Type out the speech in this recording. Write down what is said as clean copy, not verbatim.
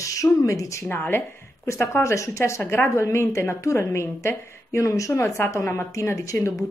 Nessun medicinale. Questa cosa è successa gradualmente, naturalmente. Io non mi sono alzata una mattina dicendo butto.